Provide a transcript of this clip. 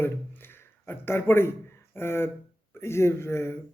আর তারপরেই এই যে।